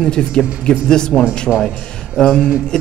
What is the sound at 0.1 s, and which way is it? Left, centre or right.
Speech, centre.